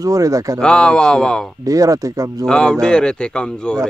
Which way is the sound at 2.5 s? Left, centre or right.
Centre.